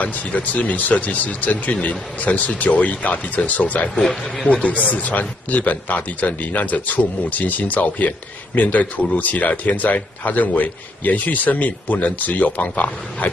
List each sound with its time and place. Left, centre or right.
0.0 s speech: left
3.9 s a man's voice: centre
4.6 s a man's voice: left